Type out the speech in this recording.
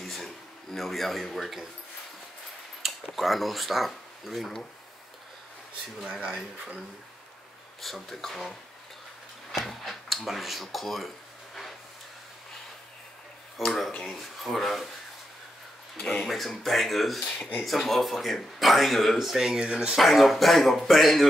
Season. You know, we out here working. Grind don't stop. You really know. See what I got here in front of me? Something calm. I'm about to just record. Hold up. Game. Hold up. Game. Make some bangers. Some motherfucking bangers. Bangers in the spot. Banger, banger, banger.